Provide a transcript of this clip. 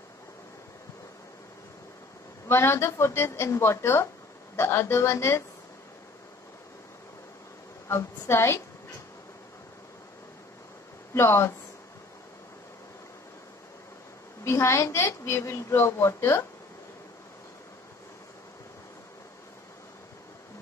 One of the foot is in water, the other one is outside. Claws. Behind it we will draw water.